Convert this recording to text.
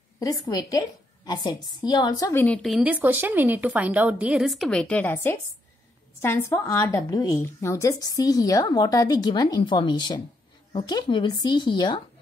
Risk weighted assets. Here also we need to, in this question we need to find out the risk weighted assets, stands for RWA. Now just see here what are the given information. Okay, we will see here.